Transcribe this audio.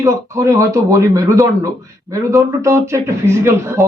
অক্ষরে হয়তো বলি মেরুদণ্ড, মেরুদণ্ডটা হচ্ছে একটা ফিজিক্যাল।